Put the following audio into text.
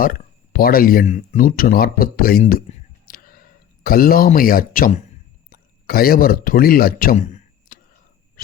பாடல் எண் 145. கல்லாமை அச்சம், கயவர் தொழில் அச்சம்.